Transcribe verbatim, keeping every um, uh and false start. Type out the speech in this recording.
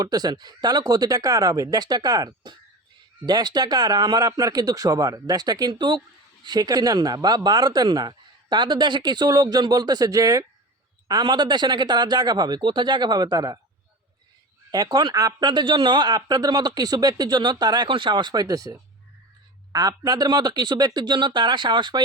করতেছেন, তাহলে ক্ষতিটা কার হবে? দেশটা কার? দেশটা কার? আমার আপনার কিন্তু সবার। দেশটা কিন্তু শেখ হাসিনার না বা ভারতের না। তাদের দেশে কিছু লোকজন বলতেছে যে আমাদের দেশে নাকি তারা জায়গা পাবে। কোথায় জায়গা পাবে তারা? এখন আপনাদের জন্য, আপনাদের মতো কিছু ব্যক্তির জন্য তারা এখন সাহস পাইতেছে। আপনাদের মতো কিছু ব্যক্তির জন্য তারা সাহস পাই।